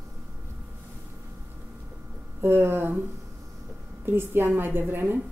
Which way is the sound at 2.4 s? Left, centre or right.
Right.